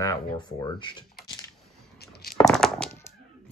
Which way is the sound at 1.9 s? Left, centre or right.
Left.